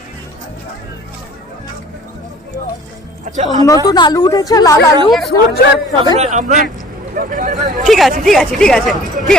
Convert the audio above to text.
নতুন আলু উঠেছে, লাল আলু। ঠিক আছে, ঠিক আছে, ঠিক আছে, ঠিক।